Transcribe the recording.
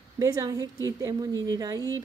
매장했기 때문이니라. 이.